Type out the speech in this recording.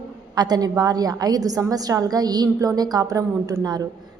అతని భార్య 5 సంవత్సరాలుగా ఈ ఇంట్లోనే కాపురం ఉంటున్నారు.